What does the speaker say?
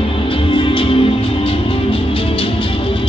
(no speech)